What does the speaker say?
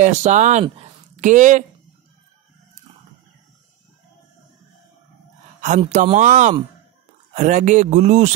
एहसान के हम तमाम रगे गुलू।